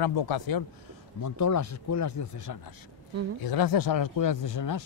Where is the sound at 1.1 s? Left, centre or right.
Left.